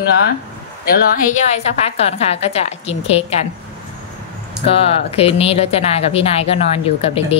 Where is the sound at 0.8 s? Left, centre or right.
Left.